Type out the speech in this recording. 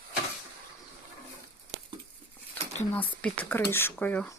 Тут у нас під кришкою.